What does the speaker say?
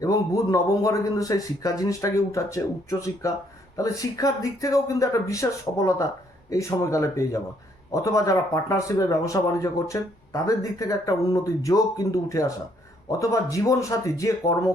এবং বুধ নবম ঘরে কিন্তু সেই শিক্ষা জিনিসটাকে উঠাচ্ছে, উচ্চশিক্ষা। তাহলে শিক্ষার দিক থেকেও কিন্তু একটা বিশেষ সফলতা এই সময়কালে পেয়ে যাওয়া। অথবা যারা পার্টনারশিপে ব্যবসা বাণিজ্য করছেন তাদের দিক থেকে একটা উন্নতির যোগ কিন্তু উঠে আসা। অথবা জীবনসাথী যে কর্ম